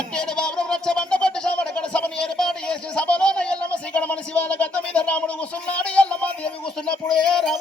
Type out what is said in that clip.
బాబు రచ్చబండ పట్టు సభను ఏర్పాటు చేసి సభలోన ఎల్లమ్మ శ్రీకడ మన శివాల గద్ద మీద రాముడు కూర్చున్నాడు. ఎల్లమ్మ దేవి కూర్చున్నప్పుడు.